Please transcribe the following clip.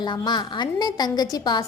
அண்ணன் தங்கச்சி பாசம்.